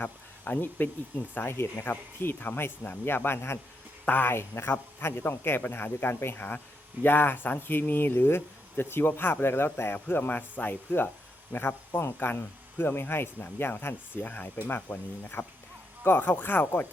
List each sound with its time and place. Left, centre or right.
0.0 s speech: left
4.0 s speech: left